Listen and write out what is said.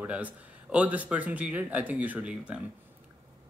As, oh, this person cheated, I think you should leave them.